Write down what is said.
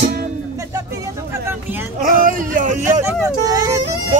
Me está pidiendo casamiento. Ay, ay, ay.